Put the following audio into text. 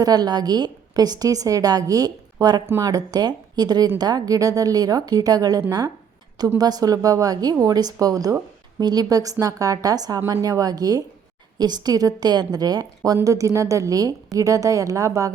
ಆಗಿ ಪೆಸ್ಟಿಸೈಡ್ ಆಗಿ ವರ್ಕ್ ಮಾಡುತ್ತೆ. ಇದರಿಂದ ಗಿಡದಲ್ಲಿರೋ ಕೀಟಗಳನ್ನು ತುಂಬ ಸುಲಭವಾಗಿ ಓಡಿಸ್ಬೋದು. ಮಿಲಿಬಗ್ಸ್ನ ಕಾಟ ಸಾಮಾನ್ಯವಾಗಿ ಎಷ್ಟಿರುತ್ತೆ ಅಂದರೆ, ಒಂದು ದಿನದಲ್ಲಿ ಗಿಡದ ಎಲ್ಲ ಭಾಗ.